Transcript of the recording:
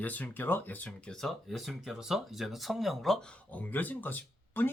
예수님께로서 이제는 성령으로 옮겨진 것이.